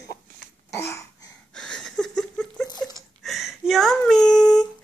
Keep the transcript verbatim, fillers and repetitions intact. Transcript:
Yummy.